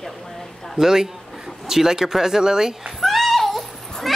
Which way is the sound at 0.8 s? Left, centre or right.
Centre.